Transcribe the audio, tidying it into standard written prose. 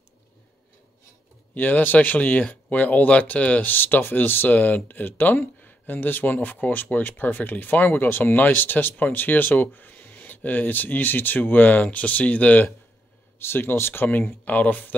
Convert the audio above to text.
Yeah, that's actually where all that stuff is done. And this one, of course, works perfectly fine. We got some nice test points here, so it's easy to see the signals coming out of